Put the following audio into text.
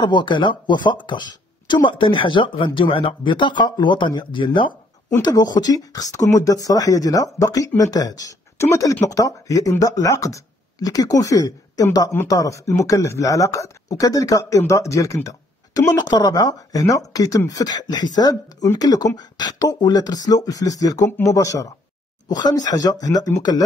وكالة وفا كاش. ثم ثاني حاجة غنديو معنا بطاقة الوطنية ديالنا، وانتبهوا خوتي خص تكون مده الصلاحية ديالها باقي ما انتهتش. ثم ثالث نقطة هي امضاء العقد اللي كيكون فيه امضاء من طرف المكلف بالعلاقات وكذلك امضاء ديالك انت. ثم النقطة الرابعة هنا كيتم فتح الحساب ويمكن لكم تحطوا ولا ترسلوا الفلوس ديالكم مباشرة. وخامس حاجة هنا المكلف.